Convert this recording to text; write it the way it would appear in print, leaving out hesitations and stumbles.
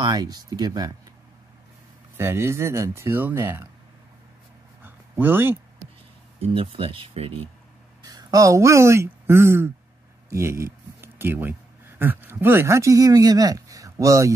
Eyes to get back. That isn't until now. Willie? In the flesh, Freddy. Oh, Willie! Yeah, get away. Willie, how'd you even get back? Well, you